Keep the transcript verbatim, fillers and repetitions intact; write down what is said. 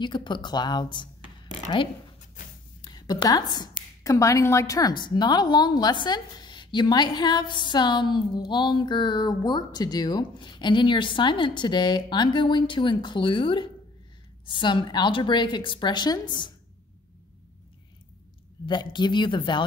You could put clouds, right? But that's combining like terms. Not a long lesson. You might have some longer work to do. And in your assignment today, I'm going to include some algebraic expressions that give you the value.